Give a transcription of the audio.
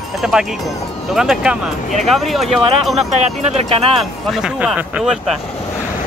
Este es para Kiko, tocando escama. Y el Gabri os llevará unas pegatinas del canal cuando suba de vuelta.